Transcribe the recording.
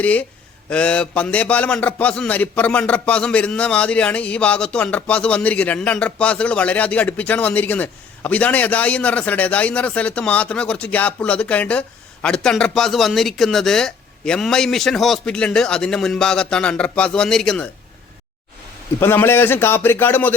പന്തേപ്പാലം അണ്ടർപാസും നരിപ്പറമ്പ് അണ്ടർപാസും വരുന്ന മാതിരിയാണ് ഈ ഭാഗത്തും അണ്ടർപാസ് വന്നിരിക്കുന്നത്. രണ്ട് അണ്ടർപാസുകൾ വളരെയധികം അടുപ്പിച്ചാണ് വന്നിരിക്കുന്നത്. അപ്പോൾ ഇതാണ് എതായി എന്ന് പറഞ്ഞ സ്ഥലം. എതായി എന്ന് പറഞ്ഞ സ്ഥലത്ത് മാത്രമേ കുറച്ച് ഗ്യാപ്പുള്ളൂ. അത് കഴിഞ്ഞിട്ട് അടുത്ത അണ്ടർപാസ് വന്നിരിക്കുന്നത് MI mission ഹോസ്പിറ്റലുണ്ട്, അതിന്റെ മുൻഭാഗത്താണ് അണ്ടർപാസ് വന്നിരിക്കുന്നത്. ഇപ്പം നമ്മൾ ഏകദേശം കാപ്പിരിക്കാട് മുതൽ